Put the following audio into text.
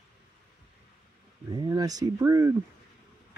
And I see brood.